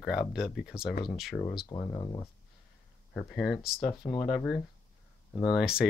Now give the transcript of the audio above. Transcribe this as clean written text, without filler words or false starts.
Grabbed it because I wasn't sure what was going on with her parents' stuff and whatever. And then I saved.